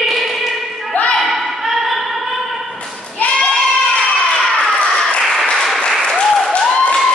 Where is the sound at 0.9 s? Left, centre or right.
Left.